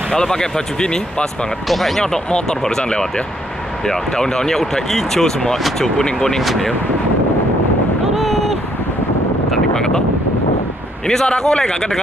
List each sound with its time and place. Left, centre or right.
0.1 s speech: centre
1.7 s speech: centre
2.3 s speech: centre
8.1 s vehicle: centre
9.8 s wind noise: centre
11.1 s speech: centre